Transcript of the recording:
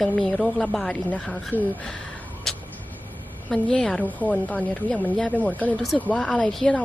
ยังมีโรคระบาดอีกนะคะ คือ มันแย่อะทุกคนตอนนี้ทุกอย่างมันแย่ไปหมดก็เลยรู้สึกว่าอะไรที่เรา